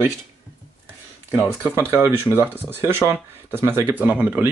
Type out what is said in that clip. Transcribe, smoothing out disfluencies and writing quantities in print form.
Genau, das Griffmaterial, wie schon gesagt, ist aus Hirschhorn. Das Messer gibt es auch nochmal mit